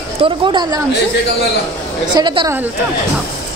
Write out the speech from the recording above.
ତୋର କୋଉଟା ହେଲା ଅଂଶୁ? ସେଇଟା ତାର ହେଲା ତ।